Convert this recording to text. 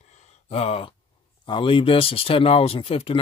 I'll leave this as $10.59.